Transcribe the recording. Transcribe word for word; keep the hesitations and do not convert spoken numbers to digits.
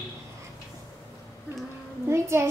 見て。